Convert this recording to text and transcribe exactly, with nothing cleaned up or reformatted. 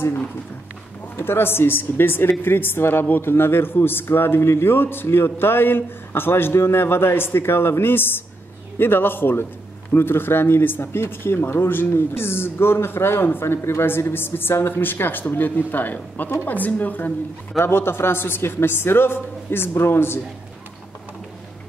Это российский. Без электричества работали. Наверху складывали лед, лед таял, охлажденная вода истекала вниз и дала холод. Внутри хранились напитки, мороженое. Из горных районов они привозили в специальных мешках, чтобы лед не таял. Потом под землей хранили. Работа французских мастеров из бронзы.